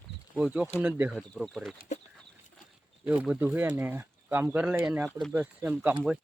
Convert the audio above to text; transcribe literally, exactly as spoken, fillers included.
બહુ ચોખ્ખું નથી દેખાતું પ્રોપર રીતે. એવું બધું છે અને કામ કરી લઈએ અને આપણે બસ એમ કામ હોય.